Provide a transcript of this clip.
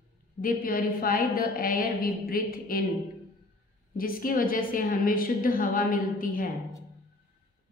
They purify the air we breathe in, जिसकी वजह से हमें शुद्ध हवा मिलती है।